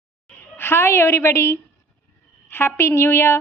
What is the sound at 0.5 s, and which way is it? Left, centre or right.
A woman's voice, left.